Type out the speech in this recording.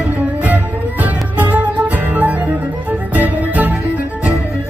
(no speech)